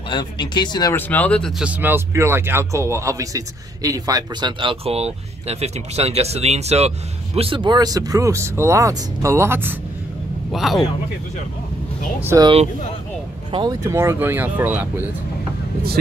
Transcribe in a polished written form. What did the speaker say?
And in case you never smelled it, it just smells pure like alcohol. Well, obviously it's 85% alcohol and 15% gasoline. So Boosted Boris approves a lot, a lot. Wow. So probably tomorrow going out for a lap with it. Let's see.